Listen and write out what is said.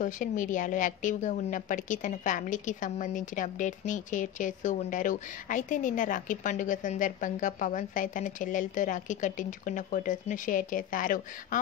Social మీడియాలో యాక్టివ్గా ఉన్నప్పటికీ తన ఫ్యామిలీకి సంబంధించిన అప్డేట్స్ని షేర్ చేస్తూ ఉండరు. అయితే నిన్న రాఖీ పండుగ సందర్భంగా పవన్ సాయి తన చెల్లెలతో రాఖీ కట్టించుకున్న ఫొటోస్ను షేర్ చేశారు. ఆ